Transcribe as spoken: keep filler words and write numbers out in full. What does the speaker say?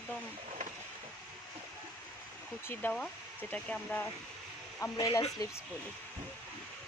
একদম কুচি দেওয়া, যেটাকে আমরা আমব্রেলা স্লিভস বলি।